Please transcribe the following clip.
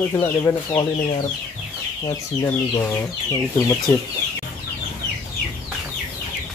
Delok dhewe nek poli ning ngarep ngajinan niku, ning kidul masjid.